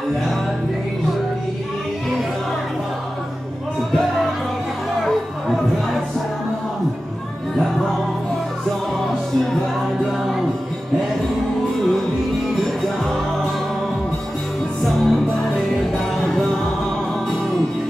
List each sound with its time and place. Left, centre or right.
5.0 s music: centre
10.0 s music: centre
14.8 s music: centre